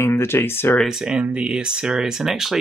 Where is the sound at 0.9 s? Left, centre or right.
Centre.